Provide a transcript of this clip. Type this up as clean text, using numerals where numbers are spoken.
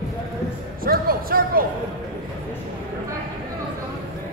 Circle, circle.